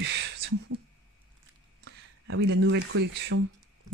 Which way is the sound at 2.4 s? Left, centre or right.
Right.